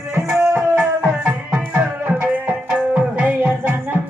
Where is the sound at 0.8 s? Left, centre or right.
Centre; by 2.3 s right.